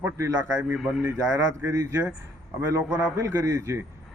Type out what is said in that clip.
ટીલા કાયમી બંધની જાહેરાત કરી છે. અમે લોકોને અપીલ કરીએ છીએ.